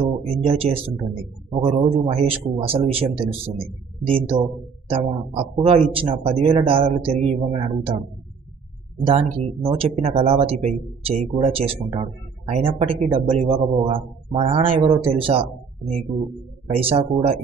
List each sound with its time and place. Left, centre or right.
0.0 s speech: right
9.4 s speech: right
16.6 s speech: right